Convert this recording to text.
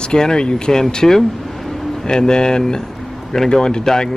Scanner, you can too. And then you're going to go into